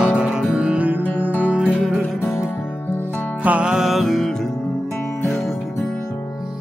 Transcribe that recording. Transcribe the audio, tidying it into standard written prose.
Hallelujah. Hallelujah.